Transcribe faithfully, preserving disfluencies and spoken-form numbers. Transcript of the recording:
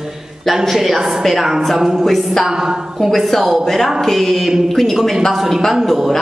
La luce della speranza con questa, con questa opera, che quindi come il vaso di Pandora.